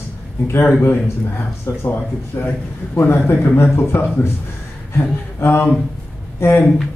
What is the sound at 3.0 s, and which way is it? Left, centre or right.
Speech, left.